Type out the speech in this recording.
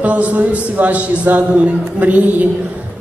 Благословив всі ваші задуми, мрії.